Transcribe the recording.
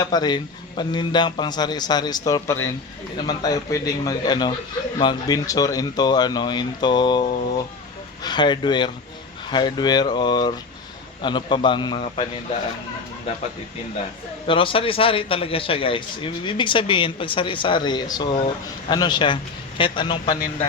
Pa rin, panindang pang sari-sari store pa rin. Hindi naman tayo pwedeng mag-venture into hardware or ano pa bang mga paninda ang dapat itinda. Pero sari-sari talaga siya, guys. Ibig sabihin, pag sari-sari, so ano siya, kahit anong paninda.